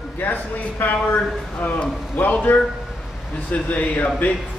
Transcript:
Gasoline powered welder. This is a big